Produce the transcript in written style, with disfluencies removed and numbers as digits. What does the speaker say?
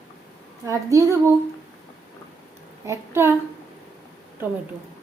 আর দিয়ে দেবো একটা টমেটো।